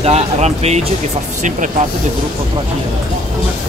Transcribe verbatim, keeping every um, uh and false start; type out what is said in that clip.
Da Rampage, che fa sempre parte del gruppo Truck Hero. Come